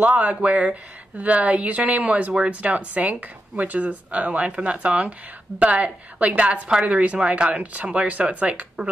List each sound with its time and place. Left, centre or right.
0.0 s speech: right